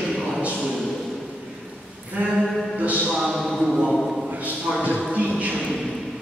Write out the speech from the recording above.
God's will. Then the son grew up, started teaching.